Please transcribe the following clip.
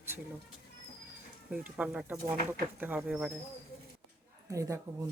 ছিল। বিউটি পার্লারটা বন্ধ করতে হবে এবারে। এই দেখো।